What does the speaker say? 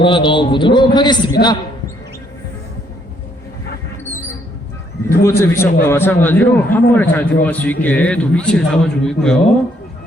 넣어보도록 하겠습니다. 두 번째 미션과 마찬가지로 한 번에 잘 들어갈 수 있게 또 위치를 잡아주고 있고요.